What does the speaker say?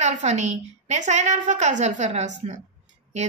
ఆల్ఫాని నేను sine alpha cos alpha రాస్తున్నాను.